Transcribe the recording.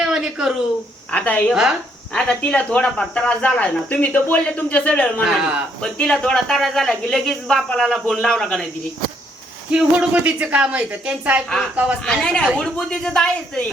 करू. आता हा? आता तिला थोडाफार त्रास झाला ना, तुम्ही तर बोलले तुमच्या सरळ मनाने, पण तिला थोडा त्रास झाला की लगेच बापाला फोन लावला का नाही तिने? ही हुडबुदीचे काम आहे, तर त्यांचं ऐकून कवाच नाही, नाही, उडबुद्धीचं तर आहेच.